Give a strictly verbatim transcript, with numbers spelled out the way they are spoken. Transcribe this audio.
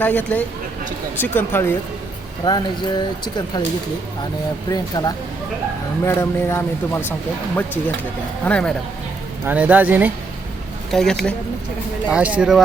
काय घेतलंय? Chicken. Chicken थाळी एक राणीचे चिकन थाळी घेतली आणि प्रियंकाला आणि मॅडमने आम्ही तुम्हाला सांगतो मच्छी घेतले त्या, हा नाही मॅडम? आणि दाजीने काय घेतले? आशीर्वाद.